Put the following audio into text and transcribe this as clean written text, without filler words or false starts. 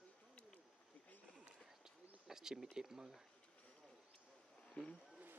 Chim mit êp mơ.